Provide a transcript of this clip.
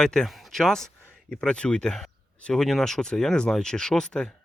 Дайте час і працюйте. Сьогодні на що це? Я не знаю, чи шосте.